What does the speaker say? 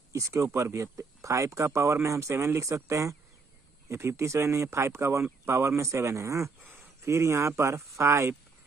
इसके ऊपर भी है। 5 का पावर में हम 7 लिख सकते हैं, ये 57 है, 5 का पावर में 7 है। हाँ, फिर यहाँ पर 5।